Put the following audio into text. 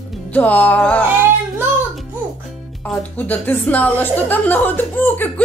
Да. Ноутбук. А откуда ты знала, что там ноутбук и